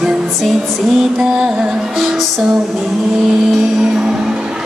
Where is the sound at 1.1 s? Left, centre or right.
Centre.